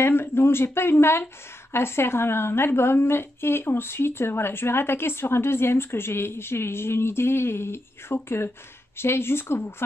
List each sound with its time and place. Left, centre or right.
0.0 s a woman's voice: left